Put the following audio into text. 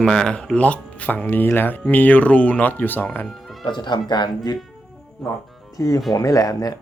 มาล็อกฝั่งนี้แล้วมีรูน็อตอยู่ 2 อัน เราจะทำการยึด น็อตที่หัวไม่แหลมเนี่ย